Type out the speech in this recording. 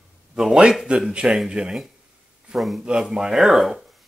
The length didn't change any of my arrow.